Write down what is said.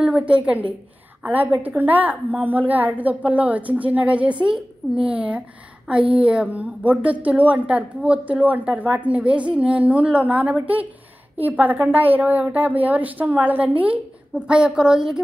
పెట్టేయకండి. అలా పెట్టకుండా మామూలుగా అరటి దుప్పల్లో చిన్న చిన్నగా చేసి ఈ బొడ్డొత్తులు అంటారు, పువ్వొత్తులు అంటారు, వాటిని వేసి నూనెలో నానబెట్టి ఈ 11, 21 ఎవరిష్టం వాళ్ళదండి. 31 రోజులకి.